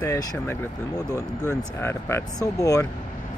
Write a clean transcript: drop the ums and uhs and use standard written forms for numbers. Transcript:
Teljesen meglepő módon Göncz Árpád szobor.